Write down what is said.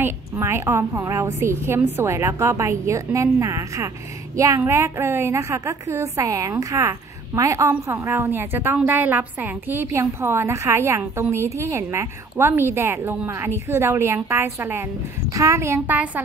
ไม้ออมของเราสีเข้มสวยแล้วก็ใบเยอะแน่นหนาค่ะ อย่างแรกเลยนะคะก็คือแสงค่ะ ไม้ออมของเราเนี่ยจะต้องได้รับแสงที่เพียงพอนะคะ อย่างตรงนี้ที่เห็นไหมว่ามีแดดลงมา อันนี้คือเราเลี้ยงใต้สแลน ถ้าเลี้ยงใต้ส